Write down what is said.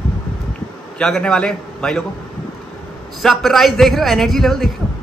क्या करने वाले हैं भाई लोगों? सरप्राइज देख रहे हो, एनर्जी लेवल देख रहे हो।